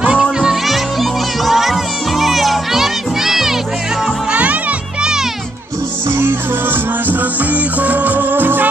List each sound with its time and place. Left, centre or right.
0.1 s music: centre
4.3 s music: right
6.1 s music: right